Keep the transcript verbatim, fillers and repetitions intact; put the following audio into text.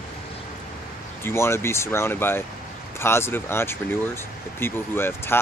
Do you want to be surrounded by positive entrepreneurs and people who have top